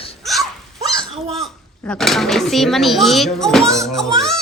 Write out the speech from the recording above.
แล้วก็ต้องได้ซิมอันนี้อีก